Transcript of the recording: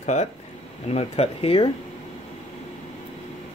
Cut, and I'm going to cut here.